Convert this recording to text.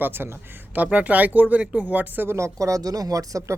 পাচ্ছেন না। তো আপনারা ট্রাই করবেন একটু হোয়াটসঅ্যাপে নক করার জন্য। হোয়াটসঅ্যাপটা।